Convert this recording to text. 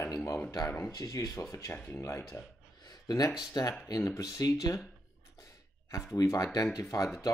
Bending moment diagram, which is useful for checking later. The next step in the procedure, after we've identified the